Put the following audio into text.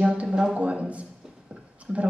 roku, a więc w